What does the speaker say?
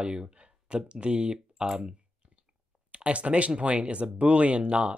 The exclamation point is a Boolean not.